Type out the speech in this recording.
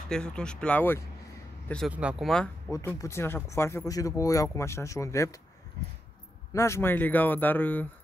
Trebuie să o tund și pe la ochi. Trebuie să o tund acum. O tund puțin așa cu farfecul și după o iau cu mașina și o îndrept. N-aș mai lega-o, dar.